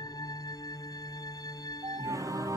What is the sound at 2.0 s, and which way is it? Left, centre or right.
Music, right.